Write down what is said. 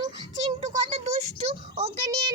চিন্টু কত দুষ্টু, ওকে নিয়ে।